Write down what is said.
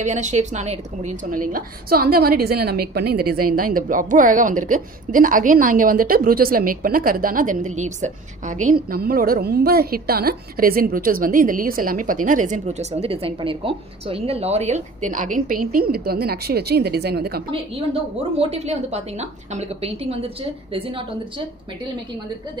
தேவையான ஷேப்ஸ் நானே எடுத்துக்க முடியும்னு சொன்னேன் இல்லைங்களா? ஸோ அந்த மாதிரி டிசைனில் நான் மேக் பண்ண இந்த டிசைன் தான். இந்த அவ்வளோ அழகாக வந்திருக்கு. Then again நான் இங்கே வந்துட்டு ப்ரூச்சஸில் மேக் பண்ண கர்தானா, தென் வந்து லீவ்ஸ். அகைன் நம்மளோட ரொம்ப ஹிட்டான ரெசின் ப்ரூச்சஸ் வந்து இந்த லீவ்ஸ் எல்லாமே பார்த்தீங்கன்னா ரெசின் ப்ரூச்சஸ் வந்து டிசைன் பண்ணியிருக்கோம். ஸோ இங்கே L'Oreal, then again painting with வந்து நக்ஷி வச்சு இந்த டிசைன் வந்து complete. Even though ஒரு மோட்டிவ்லேயே வந்து பார்த்தீங்கன்னா நம்மளுக்கு பெயிண்டிங் வந்துருச்சு, ரெசின் ஆர்ட் வந்துருச்சு, மெட்டீரியல் மேக்கிங் வந்திருக்கு.